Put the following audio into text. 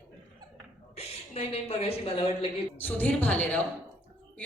नाही नाही, मगाशी मला वाटलं की सुधीर भालेराव.